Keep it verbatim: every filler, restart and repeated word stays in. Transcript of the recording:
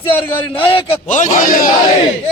కేసీఆర్ గారి నాయకత్వం.